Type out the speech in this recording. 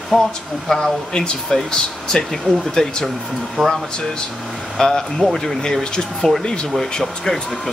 ParticlePal interface, taking all the data in from the parameters. And what we're doing here is just before it leaves the workshop to go to the